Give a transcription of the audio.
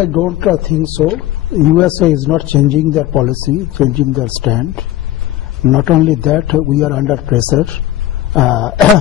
I don't think so. USA is not changing their policy, changing their stand. Not only that, we are under pressure.